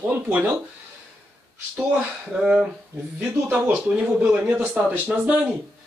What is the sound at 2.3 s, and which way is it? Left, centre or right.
Speech, centre.